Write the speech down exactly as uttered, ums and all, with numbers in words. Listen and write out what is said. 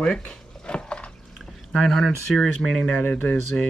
Quick nine hundred series, meaning that it is a